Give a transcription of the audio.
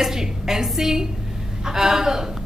Strip and sing.